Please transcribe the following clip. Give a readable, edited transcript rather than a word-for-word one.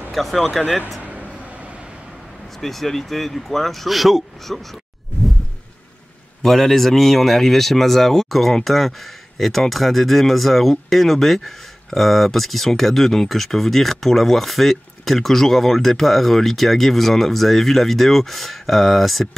Café en canette, spécialité du coin, chaud. Chaud. Chaud, chaud. Voilà les amis, on est arrivé chez Masaru. Corentin est en train d'aider Masaru et Nobé, parce qu'ils sont qu'à deux, donc je peux vous dire, pour l'avoir fait quelques jours avant le départ, l'Ikeage, vous avez vu la vidéo, c'est pas